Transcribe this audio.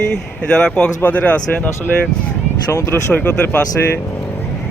যারা কক্সবাজারে আছেন, আসলে সমুদ্র সৈকতের পাশে।